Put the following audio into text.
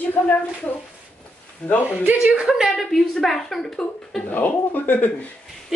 Did you come down to poop? No. Did you come down to use the bathroom to poop? No.